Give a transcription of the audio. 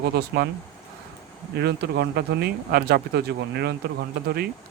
ওসমান। নিরন্তর ঘণ্টাধ্বনি আর যাপিত জীবন, নিরন্তর ঘণ্টাধ্বনি।